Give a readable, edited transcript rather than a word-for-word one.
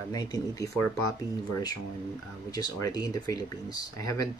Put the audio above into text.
1984 Popy version, which is already in the Philippines. I haven't